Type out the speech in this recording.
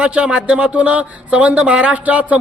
च्या माध्यमातून संबंध महाराष्ट्रात.